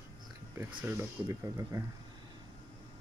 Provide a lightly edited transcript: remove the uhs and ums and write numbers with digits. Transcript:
इसकी back side आपको दिखा देते हैं।